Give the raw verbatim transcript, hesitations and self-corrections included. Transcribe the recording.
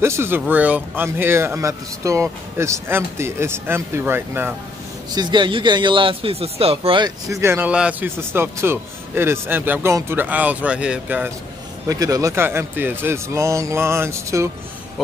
This is a real. I'm here. I'm at the store. It's empty. It's empty right now. She's getting, you getting your last piece of stuff, right? She's getting her last piece of stuff too. It is empty. I'm going through the aisles right here, guys. Look at it. Look how empty it is. It's long lines too.